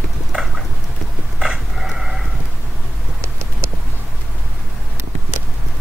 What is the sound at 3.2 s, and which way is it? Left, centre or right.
Clip-clop, right.